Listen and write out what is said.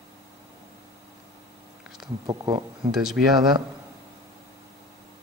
Está un poco desviada.